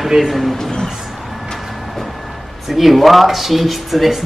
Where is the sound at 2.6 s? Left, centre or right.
Centre.